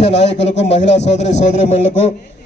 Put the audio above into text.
నాయకులకు, మహిళా సోదరి సోదరీమణులకు.